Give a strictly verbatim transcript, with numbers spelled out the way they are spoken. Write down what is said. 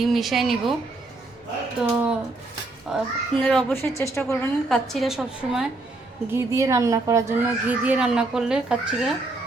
মিশাই নিব। তো আপনারা অবশ্যই চেষ্টা করবেন কাচ্চিরা সবসময় ঘি দিয়ে রান্না করার জন্য। ঘি দিয়ে রান্না করলে কাচ্চিরা।